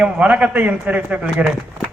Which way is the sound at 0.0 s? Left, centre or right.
Centre.